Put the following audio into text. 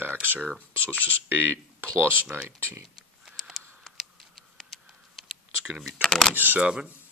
Error. So it's just 8 plus 19. It's going to be 27.